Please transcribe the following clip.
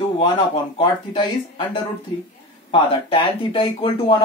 To one upon cot theta is under root three. पहा आता, tan theta equal to one.